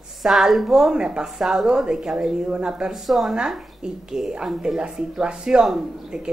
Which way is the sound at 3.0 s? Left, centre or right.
Centre.